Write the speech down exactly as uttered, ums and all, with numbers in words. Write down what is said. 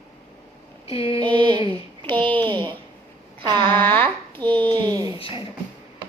เอ เก ขาเก ใช่ลูก